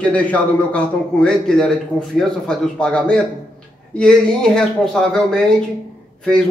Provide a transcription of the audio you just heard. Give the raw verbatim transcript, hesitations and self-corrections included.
Tinha deixado o meu cartão com ele, que ele era de confiança, fazia os pagamentos, e ele irresponsavelmente fez